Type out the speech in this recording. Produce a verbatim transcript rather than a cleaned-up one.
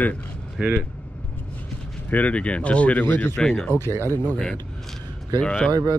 Hit it. Hit it. Hit it again. Just hit it with Oh, hit the screen. your finger. Okay, I didn't know Okay. that. Okay, All right. sorry about